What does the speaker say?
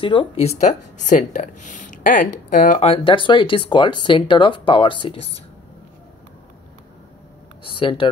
0 is the center, and that's why it is called center of power series. Center.